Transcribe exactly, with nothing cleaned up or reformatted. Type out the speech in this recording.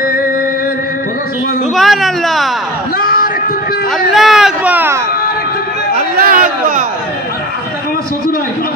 সুবহানাল্লাহ, আল্লাহু আকবার, আল্লাহু আকবার। আমার শ্বশুর।